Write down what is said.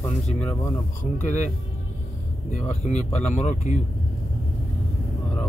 په نوم چې مهربان او بخښونکی دی. دې وخت کې موږ په لمرو کې یو.